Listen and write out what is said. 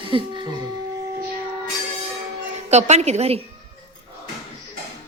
कप्पान किती भारी.